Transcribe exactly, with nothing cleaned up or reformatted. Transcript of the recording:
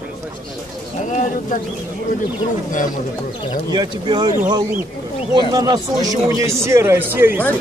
Она, говорю, так вроде крупная, может, просто. Я тебе говорю, голубка. Вон на носу еще у нее серая, серая.